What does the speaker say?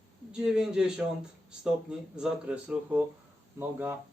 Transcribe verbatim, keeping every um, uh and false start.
dziewięćdziesiąt stopni zakres ruchu, noga.